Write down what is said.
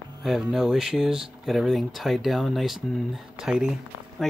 I have no issues. Got everything tied down nice and tidy. I